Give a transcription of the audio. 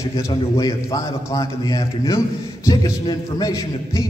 It gets underway at 5 o'clock in the afternoon. Tickets and information at